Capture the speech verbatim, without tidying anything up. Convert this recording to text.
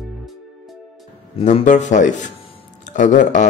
Number five, अगर आप।